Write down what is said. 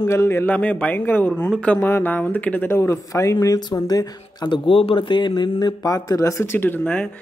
எல்லாமே பயங்கர ஒரு நுணுக்கமாக நான் வந்து கிட்டத்தட்ட ஒரு 5 மினிட்ஸ் வந்து அந்த கோபுரத்தையே நின்று பார்த்து ரசிச்சுட்டு இருந்தேன்.